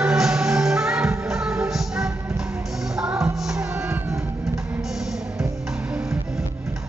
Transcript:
I will always shine through, I'll show you.